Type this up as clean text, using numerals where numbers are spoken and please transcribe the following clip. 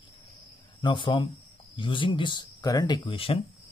Now from using this current equation,